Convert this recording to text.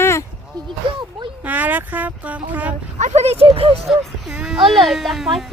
Here you go, boy. มาแล้วครับกองทัพ I put it too close to Oh look, that fight.